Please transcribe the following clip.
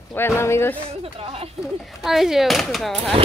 Bueno, amigos, a mí sí me gusta trabajar.